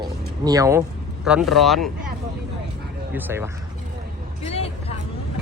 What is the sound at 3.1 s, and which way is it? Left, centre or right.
Speech, centre.